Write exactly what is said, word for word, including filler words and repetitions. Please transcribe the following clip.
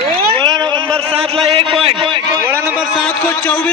Vada number सातलाई एक point, vada number सातको चौबिस।